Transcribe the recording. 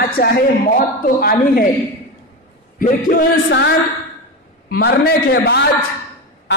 चाहे मौत तो आनी है, फिर क्यों इंसान मरने के बाद।